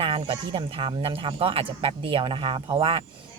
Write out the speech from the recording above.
านกว่าที่นำทำก็อาจจะแป๊บเดียวนะคะ เพราะว่า